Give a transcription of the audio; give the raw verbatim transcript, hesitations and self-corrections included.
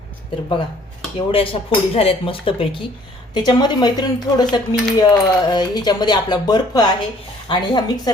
तर बघा, एवढ्या अशा फोडी झाल्यात मस्तपैकी. त्याच्यामध्ये मैत्रीण थोडंसं मी ह्याच्यामध्ये आपला बर्फ आहे आणि ह्या मिक्सर.